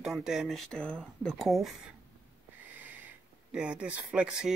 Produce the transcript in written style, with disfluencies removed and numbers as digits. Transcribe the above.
Don't damage the cove. Yeah, this flex here.